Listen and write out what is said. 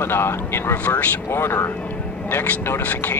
In reverse order. Next notification.